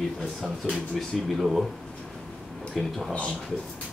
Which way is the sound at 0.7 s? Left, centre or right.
Centre.